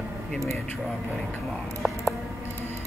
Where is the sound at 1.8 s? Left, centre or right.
Centre.